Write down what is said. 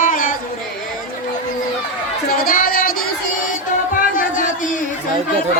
जुरे 14व्या दिवशी तो पांढ जाती. थोडा.